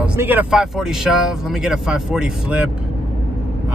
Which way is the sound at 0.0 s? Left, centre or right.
Centre.